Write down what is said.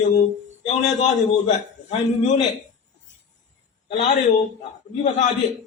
ကိုပြောင်းလဲသွားစေဖို့အတွက်ရခိုင်လူမျိုးနဲ့ကုလားတွေကိုပဋိပက္ခအဖြစ်။